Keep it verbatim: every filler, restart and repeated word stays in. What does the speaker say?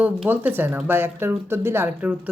বলতে চায় না, বা একটার উত্তর দিলে আরেকটার উত্তর।